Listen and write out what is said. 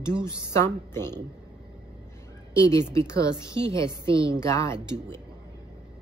Do something, it is because he has seen God do it.